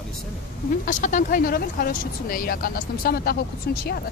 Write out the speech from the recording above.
Էլի։ Աշխատանքային օրով էլ քարոզչություն է իրականացնում։ Սա մտահոգություն չի։